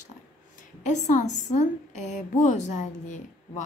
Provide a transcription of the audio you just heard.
Esansın bu özelliği var.